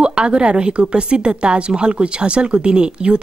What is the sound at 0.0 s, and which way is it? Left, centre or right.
Speech, right.